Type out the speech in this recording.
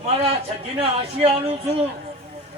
મારા સજીને આશી આલું છું.